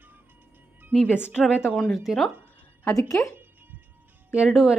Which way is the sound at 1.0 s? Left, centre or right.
Left.